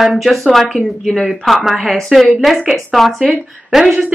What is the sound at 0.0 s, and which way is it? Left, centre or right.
Speech, centre.